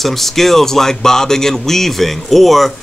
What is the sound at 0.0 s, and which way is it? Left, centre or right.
Speech, centre.